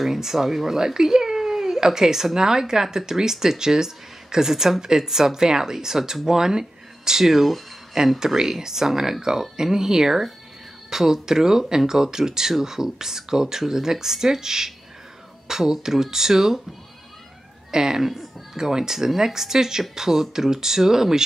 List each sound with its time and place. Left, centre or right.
0.0 s speech: centre
17.6 s speech: right
18.0 s music: centre
18.6 s speech: centre